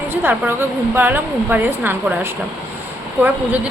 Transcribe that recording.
তারপর ওকে ঘুম পাড়ালাম, ঘুম পাড়িয়ে স্নান করে আসলাম, করে পুজো দিলাম।